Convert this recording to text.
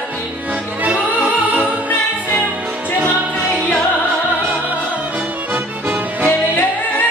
E Dumnezeu ce m-a creat. El.